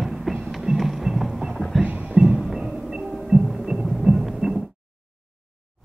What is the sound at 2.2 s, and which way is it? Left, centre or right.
Music, centre.